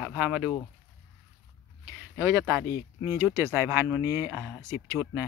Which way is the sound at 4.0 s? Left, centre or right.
Right.